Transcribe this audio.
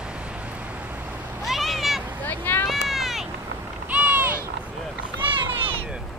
Good now? 9, 8, 7,